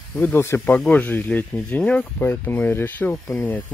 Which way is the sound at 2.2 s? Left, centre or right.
Left.